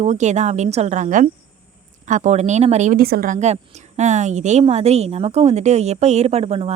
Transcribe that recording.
Okay தான் அப்படின்னு சொல்கிறாங்க. அப்போ உடனே நம்ம ரேவதி சொல்கிறாங்க, இதே மாதிரி நமக்கும் வந்துட்டு எப்போ ஏற்பாடு பண்ணுவாங்க?